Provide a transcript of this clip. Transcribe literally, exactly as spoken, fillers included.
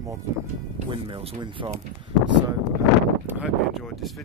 Modern windmills, wind farm. So um, I hope you enjoyed this video.